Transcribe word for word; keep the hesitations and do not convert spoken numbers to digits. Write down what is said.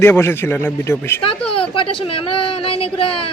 দিয়ে বসেছিলেন বিডিও অফিসে? তা তো কয়টার সময় আমরা নাইনে করে।